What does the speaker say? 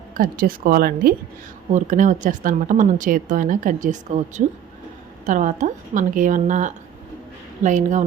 Cut చేసుకోవాలండి. ఊరికనే వచ్చేస్తుంది అనమాట. మనం చేత్తో అయినా కట్ చేసుకోవచ్చు. తర్వాత మనకి ఏమన్నా లైన్గా.